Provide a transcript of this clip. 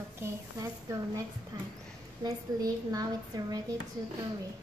Okay, let's go next time. Let's leave now, it's already 2:30.